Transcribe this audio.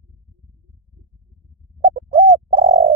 (no speech)